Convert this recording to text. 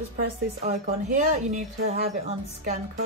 Just press this icon here. You need to have it on scan